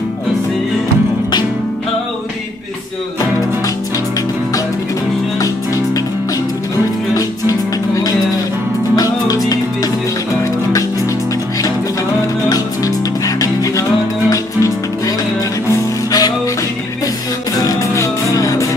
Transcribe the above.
I sing. How deep is your love? It's like the ocean, the ocean. Oh yeah. How deep is your love? Like the harder, even harder. Oh yeah. How deep is your love?